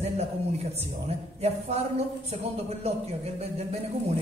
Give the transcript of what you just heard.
Della comunicazione e a farlo secondo quell'ottica del bene comune.